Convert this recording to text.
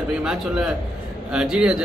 Match உள்ள GTR.